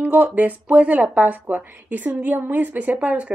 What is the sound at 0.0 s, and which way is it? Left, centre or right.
Speech, right.